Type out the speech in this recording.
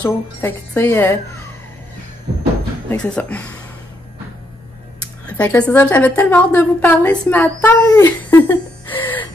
Jours. Fait que, tu sais, fait que c'est ça. Fait que là, c'est ça, j'avais tellement hâte de vous parler ce matin!